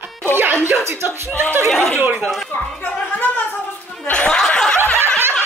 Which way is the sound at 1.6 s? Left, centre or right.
Centre.